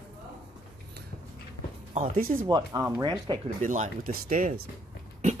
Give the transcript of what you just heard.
Oh, this is what Ramsgate could have been like with the stairs.